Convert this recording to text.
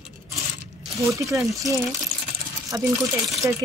बहुत ही क्रंची हैं। अब इनको टेस्ट करके।